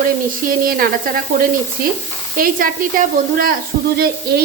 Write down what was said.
করে মিশিয়ে নিয়ে নাড়াচাড়া করে নিচ্ছি। এই চাটনিটা বন্ধুরা শুধু যে এই